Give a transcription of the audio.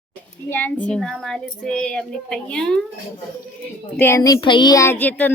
પિયાંશી નામ આલે છે એમની ફૈયા. તેની ફઈ આજે તો.